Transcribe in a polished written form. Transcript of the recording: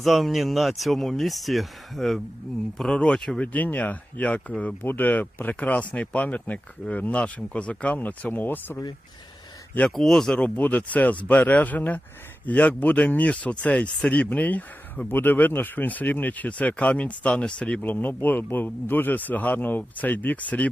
Сказав мені на цьому місці пророче видіння, як буде прекрасний пам'ятник нашим козакам на цьому острові, як озеро буде це збережене, як буде міст оцей срібний, буде видно, що він срібний, чи це камінь стане сріблом. Ну, бо дуже гарно в цей бік срібло.